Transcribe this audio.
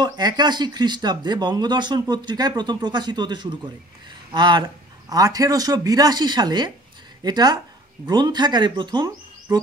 81 খ্রিস্টাব্দে বঙ্গদর্শন পত্রিকায় প্রথম প্রকাশিত হতে শুরু করে। আর 1882 সালে এটা গ্রন্থাকারে প্রথম।